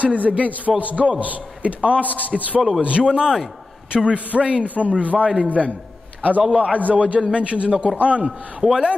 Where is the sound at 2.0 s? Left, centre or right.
Left.